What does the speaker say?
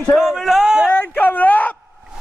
Coming up! Chain coming up!